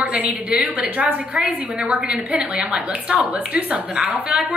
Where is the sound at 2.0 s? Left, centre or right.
Centre.